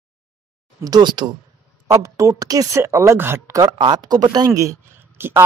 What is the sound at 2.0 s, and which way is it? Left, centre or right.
Speech, right.